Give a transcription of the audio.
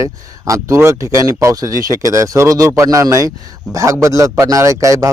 आणि तुरळक ठिकाणी पावसाची शक्यता आहे. सर्वदूर पडणार नाही, भाग बदलत पडणार आहे. काही भाग.